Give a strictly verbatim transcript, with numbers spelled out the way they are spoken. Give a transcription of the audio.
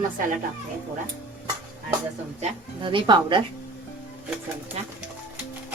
मसाला टाकूया थोडा, अर्धा चमचा. धने पावडर एक चमचा.